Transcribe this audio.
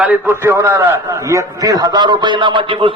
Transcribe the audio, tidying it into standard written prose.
कुस्ती होणार आहे. 31,000 रुपये इनामाची कुस्ती.